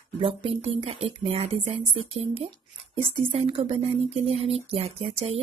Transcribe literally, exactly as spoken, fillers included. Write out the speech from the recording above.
Block painting का एक नया डिज़ाइन सीखेंगे। इस डिज़ाइन को बनाने के लिए हमें क्या क्या चाहिए।